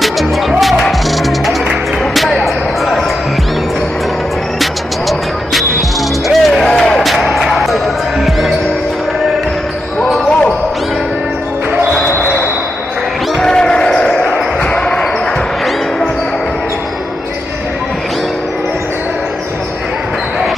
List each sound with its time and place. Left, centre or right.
0.5 s music: centre
2.1 s a sound: centre
6.2 s music: centre
13.4 s basketball bounce: centre
14.6 s basketball bounce: centre